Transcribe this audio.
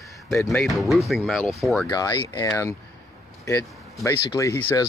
They had made the roofing metal for a guy, and it basically, he says,